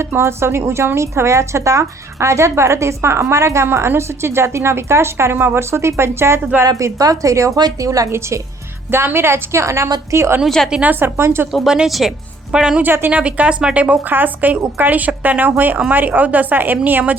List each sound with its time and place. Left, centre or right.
0.0 s a woman's voice: right
6.7 s a woman's voice: right
8.9 s a woman's voice: right
10.7 s a woman's voice: centre
11.0 s a woman's voice: right
11.5 s a woman's voice: centre
12.8 s speech: right